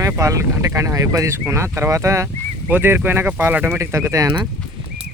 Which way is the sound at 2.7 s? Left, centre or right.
Right.